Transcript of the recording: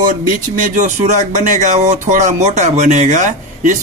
और बीच में जो सुराख बनेगा वो थोड़ा मोटा बनेगा। इस